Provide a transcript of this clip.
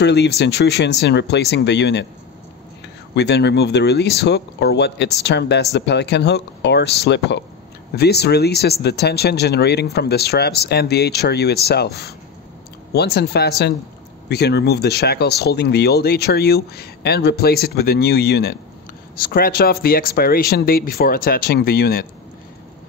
Relieves intrusions in replacing the unit. We then remove the release hook, or what it's termed as the pelican hook or slip hook. This releases the tension generating from the straps and the HRU itself. Once unfastened, we can remove the shackles holding the old HRU and replace it with a new unit. Scratch off the expiration date before attaching the unit.